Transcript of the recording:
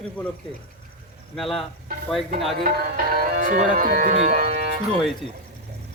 উপলক্ষে মেলা কয়েকদিন আগে শিবরাত্রির দিনে শুরু হয়েছে।